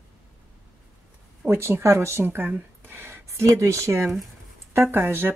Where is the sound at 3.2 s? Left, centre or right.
Right.